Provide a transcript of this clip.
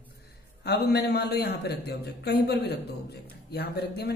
अब मैंने मान लो यहाँ पे रख दिया ऑब्जेक्ट, कहीं पर भी रख दो ऑब्जेक्ट, यहाँ पे रख दिया मैंने।